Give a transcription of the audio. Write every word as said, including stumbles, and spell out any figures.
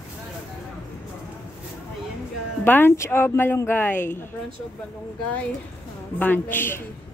Ayan guys. Bunch of malunggay. A branch of malunggay. Uh, Bunch. Plenty.